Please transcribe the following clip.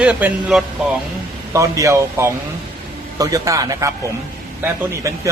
คือเป็นรถของตอนเดียวของ โตโยต้านะครับผม แต่ตัวนี้เป็นเครื่อ